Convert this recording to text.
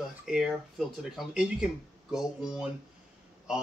Air filter that comes, and you can go on.